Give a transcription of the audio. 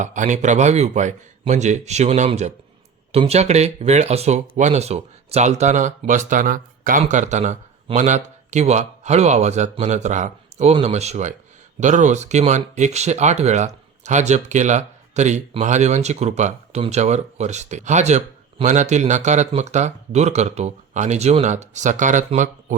आणि प्रभावी उपाय म्हणजे शिवनाम जप. तुमच्याकडे वेळ असो वा नसो, चालताना, बसताना, काम करताना मनात किंवा हळू आवाजात म्हणत राहा, ओम नमः शिवाय. दररोज किमान 108 वेळा हा जप केला तरी महादेवांची कृपा तुमच्यावर वर्षते. हा जप मनातील नकारात्मकता दूर करतो आणि जीवनात सकारात्मक.